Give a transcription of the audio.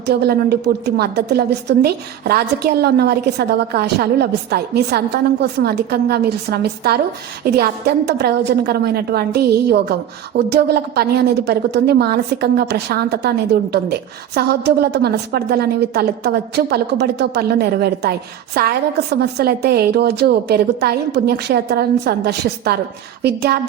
ఉద్యోగుల నుండి పూర్తి మద్దతు లభిస్తుంది. రాజకీయాల్లో ఉన్న వారికి సదవకాశాలు లభిస్తాయి. మీ సంతానం కోసం అధికంగా మీరు శ్రమిస్తారు. ఇది అత్యంత ప్రయోజనకరమైనటువంటి యోగం. ఉద్యోగులకు పని అనేది పెరుగుతుంది. మానసికంగా ప్రశాంతత అనేది ఉంటుంది. సహోద్యోగులతో మనస్పర్ధలు అనేవి తలెత్తవచ్చు. పలుకుబడితో పనులు నెరవేరుతాయి. శారీరక సమస్యలు అయితే ఈరోజు పెరుగుతాయి. పుణ్యక్షేత్రాలను సందర్శిస్తారు. విద్యార్థులు.